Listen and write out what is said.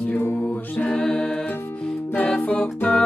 József befogta.